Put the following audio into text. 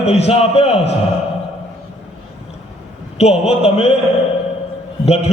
પૈસા આપ્યા હશે, તો હવે તમે ગઠિયો.